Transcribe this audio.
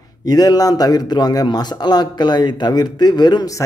இதெல்லாம் தவிர்த்துருவாங்க. மசாலாக்களை தவிர்த்து வெறும்